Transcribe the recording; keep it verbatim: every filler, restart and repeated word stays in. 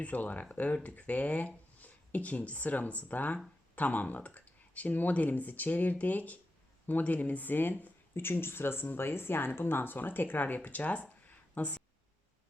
Düz olarak ördük ve ikinci sıramızı da tamamladık. Şimdi modelimizi çevirdik. Modelimizin üçüncü sırasındayız. Yani bundan sonra tekrar yapacağız. Nasıl?